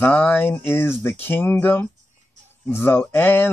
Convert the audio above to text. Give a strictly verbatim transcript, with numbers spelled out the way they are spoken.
Thine is the kingdom, the and